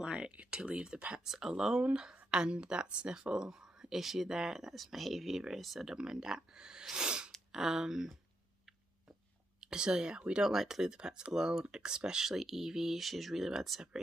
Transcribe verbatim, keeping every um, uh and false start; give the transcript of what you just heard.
Like to leave the pets alone, and that sniffle issue there, that's my hay fever, so don't mind that. Um, so yeah, we don't like to leave the pets alone, especially Evie. She's really bad separation.